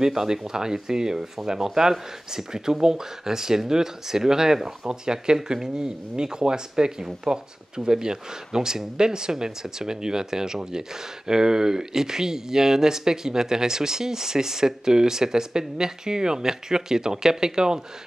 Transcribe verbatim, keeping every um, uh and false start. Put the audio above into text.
Par des contrariétés fondamentales, c'est plutôt bon. Un ciel neutre, c'est le rêve. Alors quand il y a quelques mini micro-aspects qui vous portent, tout va bien. Donc c'est une belle semaine, cette semaine du vingt et un janvier. Euh, et puis, il y a un aspect qui m'intéresse aussi, c'est cette, euh, cet aspect de Mercure. Mercure qui est en Capricorne.